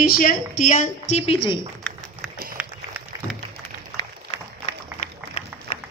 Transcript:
TL TPJ.